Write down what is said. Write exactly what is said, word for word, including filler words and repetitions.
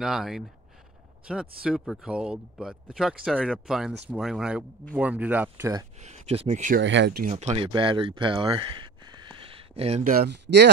Nine. It's not super cold, but the truck started up fine this morning when I warmed it up to just make sure I had, you know, plenty of battery power. And, um, yeah.